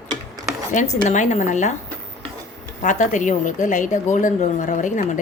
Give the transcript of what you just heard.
Friends, இந்த மாதிரி நம்ம நல்லா பார்த்தா தெரியும் உங்களுக்கு, லைட்டாக கோல்டன் ப்ரௌன் வர வரைக்கும் நம்ம.